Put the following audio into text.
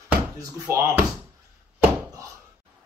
This is good for arms.